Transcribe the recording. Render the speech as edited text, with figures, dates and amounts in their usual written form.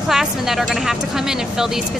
Classmen that are going to have to come in and fill these